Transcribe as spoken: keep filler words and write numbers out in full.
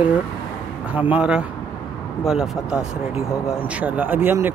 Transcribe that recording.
हमारा बाला फतास रेडी होगा इंशाल्लाह। अभी हमने।